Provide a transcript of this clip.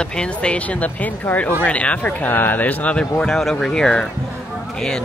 The pin station, the pin cart over in Africa. There's another board out over here. And